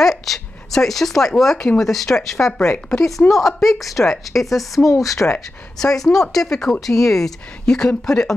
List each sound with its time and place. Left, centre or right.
0.0 s speech: centre
4.8 s speech: left
5.8 s speech: centre